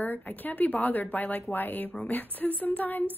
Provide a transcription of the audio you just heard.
I can't be bothered by like YA romances sometimes.